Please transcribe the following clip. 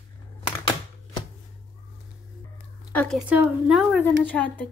Okay, so now we're gonna try the